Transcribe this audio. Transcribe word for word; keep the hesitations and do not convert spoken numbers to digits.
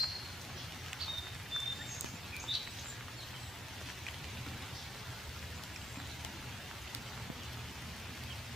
(no speech)